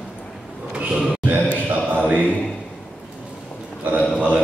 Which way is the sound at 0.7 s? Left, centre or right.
Right.